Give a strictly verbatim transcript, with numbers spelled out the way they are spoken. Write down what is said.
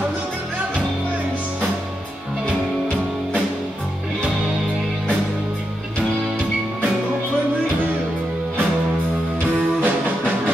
Looking at her face, don't bring me near.